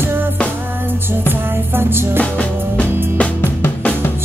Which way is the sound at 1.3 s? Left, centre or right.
Right.